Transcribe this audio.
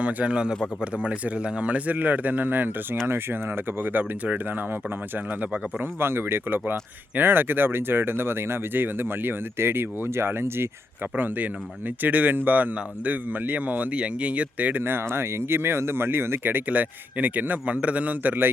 நம்ம சேனலில் வந்து பார்க்க போகிறது மலைசீரியல் தாங்க. மலைசீரியல் அடுத்து என்னென்ன இன்ட்ரெஸ்டிங்கான விஷயம் வந்து நடக்க போகுது அப்படின்னு சொல்லிட்டு தான் நாம இப்போ நம்ம சேனலில் வந்து பார்க்க போகிறோம். வாங்க வீடியோக்குள்ளே போகலாம். என்ன நடக்குது அப்படின்னு சொல்லிட்டு வந்து பார்த்தீங்கன்னா, விஜய் வந்து மல்லியை வந்து தேடி ஓஞ்சி அலைஞ்சி அதுக்கப்புறம் வந்து என்னை மன்னிச்சிடு வெண்பா, நான் வந்து மல்லியம்மா வந்து எங்கெங்கேயோ தேடினேன், ஆனால் எங்கேயுமே வந்து மல்லி வந்து கிடைக்கல, எனக்கு என்ன பண்ணுறதுன்னு தெரில.